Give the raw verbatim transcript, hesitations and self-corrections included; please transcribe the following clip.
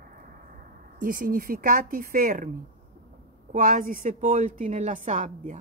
I significati fermi, quasi sepolti nella sabbia.